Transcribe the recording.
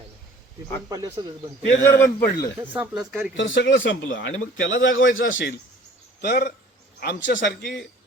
ते बंद पडल्यावर सगळंच बंद. ते जर बंद पडलं संपलाच कार्यक्रम. तर सगळं संपलं. आणि मग त्याला जागवायचं असेल तर आमच्यासारखी.